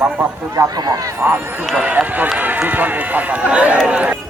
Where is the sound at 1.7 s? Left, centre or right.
Right.